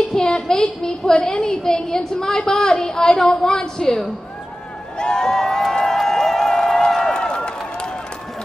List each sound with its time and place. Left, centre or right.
0.1 s a woman's voice: centre
5.9 s run: centre